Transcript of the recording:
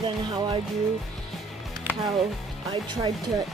Than how I tried to